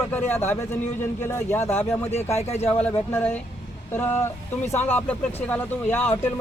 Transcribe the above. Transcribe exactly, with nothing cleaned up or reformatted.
प्रकारे या धाब्याचं नियोजन केलं. या धाब्यामध्ये काय काय जेवायला भेटणार आहे, तर अ, तुम्ही सांगा आपल्या प्रेक्षकाला. तुम्ही या हॉटेलमध्ये.